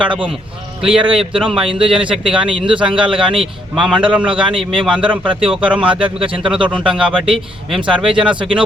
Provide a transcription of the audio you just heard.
కాడబోము. క్లియర్గా చెప్తున్నాం. మా హిందూ జనశక్తి కానీ, హిందూ సంఘాలు కానీ, మా మండలంలో కానీ మేము అందరం ప్రతి ఒక్కరం ఆధ్యాత్మిక చింతనతో ఉంటాం. కాబట్టి మేము సర్వే జన సుఖినో.